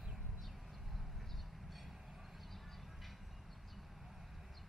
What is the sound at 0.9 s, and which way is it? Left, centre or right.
Train, centre.